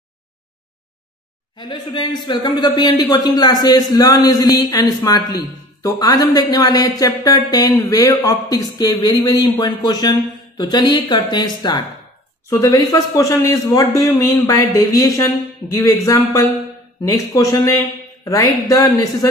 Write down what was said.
Hello students, welcome to the PNT coaching classes, learn easily and smartly. तो आज हम देखने वाले हैं chapter 10 wave optics के very very important question. तो चलिए करते हैं start. So the very first question is, what do you mean by deviation? Give example. Next question है, write the necessary